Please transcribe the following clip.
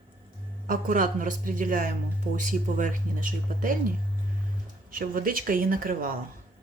Акуратно розподіляємо по усій поверхні нашої пательні, щоб водичка її накривала.